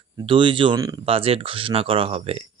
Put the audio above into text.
2 June budget ঘোষণা করা হবে।